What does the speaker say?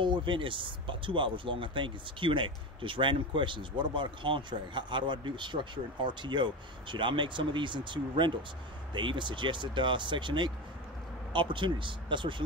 Whole event is about 2 hours long, I think. It's Q&A, just random questions. What about a contract? How do I do structure an RTO? Should I make some of these into rentals? They even suggested Section 8 opportunities. That's what you're